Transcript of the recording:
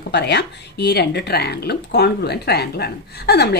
പറയാം ഈ രണ്ട് ട്രയാങ്കിളും കോൺഗ്രുവന്റ് ട്രയാങ്കിൾ ആണ്. അത് നമ്മൾ.